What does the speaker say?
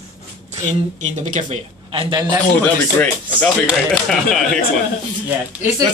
In the Maker Faire, and then let people Oh, that'd be great. That'd be great. Excellent. Yeah, it's